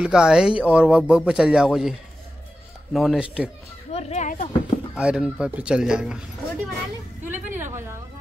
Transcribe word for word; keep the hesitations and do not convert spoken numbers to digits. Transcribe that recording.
का है और वह वो पे चल जाएगा जी, non stick iron पर पे चल जाएगा। रोटी बना ले, चूल्हे पे नहीं रखा जाएगा।